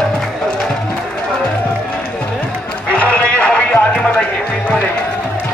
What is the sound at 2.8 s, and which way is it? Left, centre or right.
Run, left.